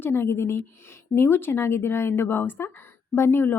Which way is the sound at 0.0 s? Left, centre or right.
Left.